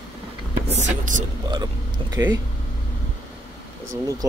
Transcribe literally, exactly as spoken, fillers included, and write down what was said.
Let's see what's on the bottom. Okay. Doesn't look